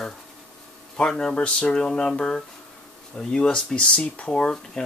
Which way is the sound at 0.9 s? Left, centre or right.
Centre.